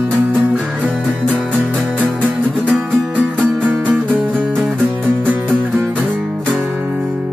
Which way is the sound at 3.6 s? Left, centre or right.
Centre.